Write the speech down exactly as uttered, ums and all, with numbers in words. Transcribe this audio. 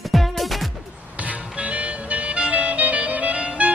(no speech)